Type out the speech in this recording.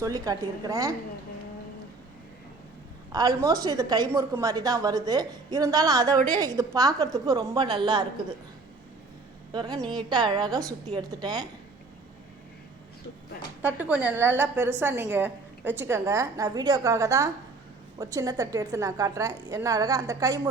சொல்லி காட்டியிருக்கிறேன். ஆல்மோஸ்ட் இது கைமுறுக்கு மாதிரி தான் வருது. இருந்தாலும் அதை விட இது பார்க்குறதுக்கு ரொம்ப நல்லா இருக்குது. பாருங்க, நீட்டாக அழகாக சுற்றி எடுத்துட்டேன். சூப்பர். தட்டு கொஞ்சம் நல்லா பெருசாக நீங்கள் வச்சுக்கோங்க. நான் வீடியோக்காக தான் ஒரு சின்ன தட்டு எடுத்து நான் காட்டுறேன். என்ன அழகாக அந்த கை.